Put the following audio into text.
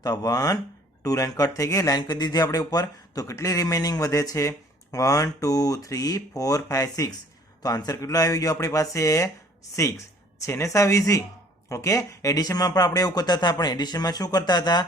તો 1, 2 line cut થઈ ગઈ, લાઈન કરી દીધી આપણે ઉપર. તો કેટલી રિમેનિંગ વધે છે? 1, 2, 3, 4, 5, 6. તો આન્સર કેટલો આવી ગયો આપણી પાસે? 6 છે ને? સાવ ઇઝી. ઓકે, એડિશનમાં પણ આપણે એવું કરતા હતા, પણ એડિશનમાં શું કરતા હતા?